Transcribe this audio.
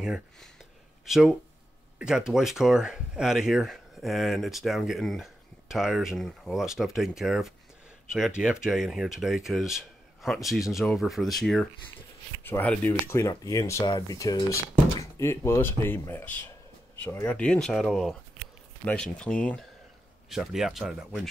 Here. So I got the wife's car out of here, and it's down getting tires and all that stuff taken care of. So I got the FJ in here today because hunting season's over for this year. So I had to do is clean up the inside because it was a mess. So I got the inside all nice and clean, except for the outside of that windshield.